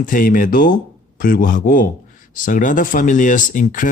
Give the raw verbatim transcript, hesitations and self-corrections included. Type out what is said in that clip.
상태임에도 불구하고 Sagrada Familia's.